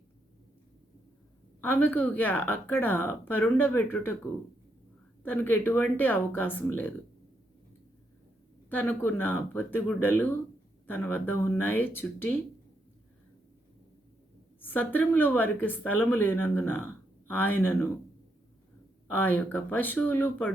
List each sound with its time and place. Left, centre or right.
1.6 s speech: centre
5.2 s speech: centre
8.7 s speech: centre
14.6 s speech: centre
19.1 s speech: centre